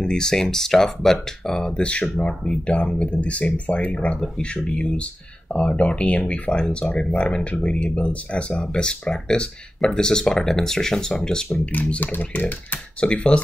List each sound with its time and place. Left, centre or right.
0.0 s speech: centre
1.8 s speech: left
11.6 s speech: left
13.0 s speech: left